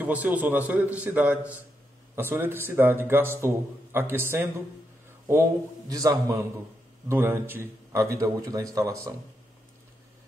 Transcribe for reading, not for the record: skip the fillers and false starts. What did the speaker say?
Você usou na sua eletricidade, gastou aquecendo ou desarmando durante a vida útil da instalação.